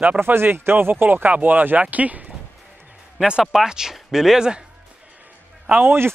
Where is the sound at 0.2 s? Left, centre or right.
Right.